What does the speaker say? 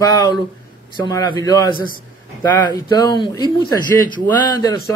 Paulo, que são maravilhosas, tá? Então, e muita gente, o Anderson.